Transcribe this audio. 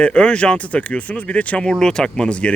Ön jantı takıyorsunuz. Bir de çamurluğu takmanız gerekiyor.